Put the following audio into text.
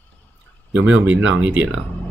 有没有明朗一点啊？